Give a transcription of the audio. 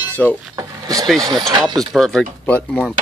So the space on the top is perfect, but more